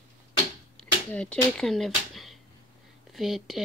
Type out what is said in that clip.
So it just kind of fit.